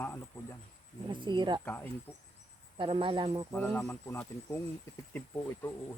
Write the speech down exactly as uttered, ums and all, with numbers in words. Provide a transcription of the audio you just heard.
Ano po dyan. Yung Masira. Kain po. Para malaman ko. Malalaman po natin kung effective po ito o.